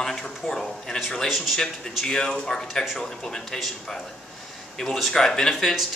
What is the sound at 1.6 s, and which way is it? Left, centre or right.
Speech, centre.